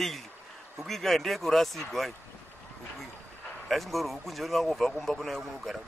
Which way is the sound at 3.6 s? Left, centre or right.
Centre.